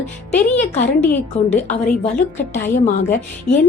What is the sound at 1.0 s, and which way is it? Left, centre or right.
Speech, centre.